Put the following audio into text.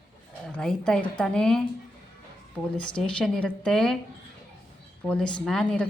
ರೈತ ಇರ್ತಾನೆ, police station ಇರುತ್ತೆ, ಪೊಲೀಸ್ ಮ್ಯಾನ್ ಇರುತ್ತೆ.